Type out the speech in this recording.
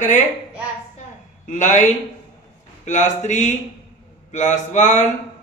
करें। Yes sir. 9 plus 3 plus 1।